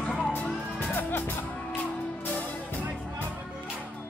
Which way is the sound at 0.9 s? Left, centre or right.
Left.